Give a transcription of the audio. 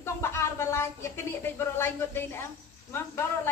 Kong ba ar ba lai, ïa kane beit baroh lai ngut dei ne em. Ma, baroh lai.